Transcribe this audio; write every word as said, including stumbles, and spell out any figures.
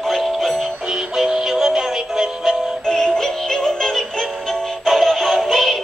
Christmas. We wish you a Merry Christmas. We wish you a Merry Christmas and a Happy.